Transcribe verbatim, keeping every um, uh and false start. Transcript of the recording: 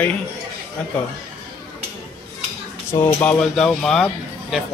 Ano to? So, bawal daw mag left.